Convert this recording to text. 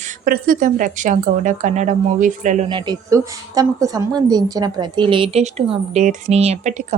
ప్రస్తుతం రక్షా గౌడ కన్నడ మూవీస్లలో నటిస్తూ తమకు సంబంధించిన ప్రతి లేటెస్ట్ అప్డేట్స్ని ఎప్పటికప్పుడు.